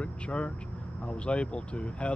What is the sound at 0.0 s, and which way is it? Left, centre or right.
Speech, left.